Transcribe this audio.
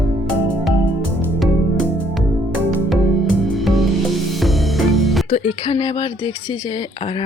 তো এখানে আবার দেখছি যে আর